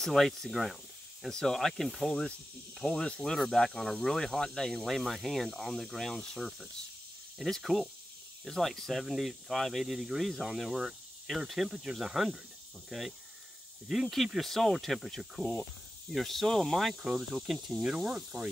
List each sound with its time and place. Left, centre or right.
0.0 s speech: centre
14.1 s speech: centre